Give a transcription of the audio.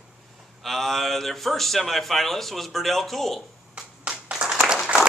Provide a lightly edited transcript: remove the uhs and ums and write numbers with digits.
Their first semifinalist was Burdell Cool.